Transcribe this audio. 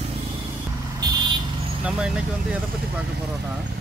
நம்ம இன்னைக்கு வந்து எதை பற்றி பார்க்க போகிறோம்னா,